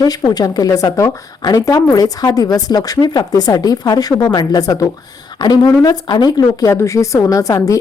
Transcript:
विशेष पूजन केलं जातं आणि त्यामुळेच हा दिवस लक्ष्मी प्राप्तीसाठी फार शुभ मानला जातो. आणि म्हणूनच अनेक लोक या दिवशी सोनं, चांदी.